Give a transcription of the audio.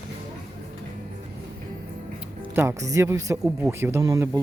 Так, з'явився Обухів, давно не було.